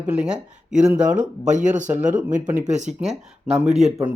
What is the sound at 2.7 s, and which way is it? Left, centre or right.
Speech, right.